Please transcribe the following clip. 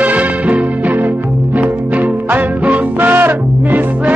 A endulzar mis.